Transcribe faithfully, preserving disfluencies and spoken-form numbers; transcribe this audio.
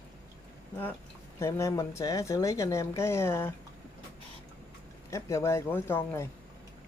Đó, thì hôm nay mình sẽ xử lý cho anh em cái ép giê bê của cái con này.